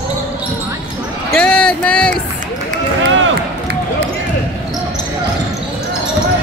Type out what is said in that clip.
Good, Mace. Go! Go get it!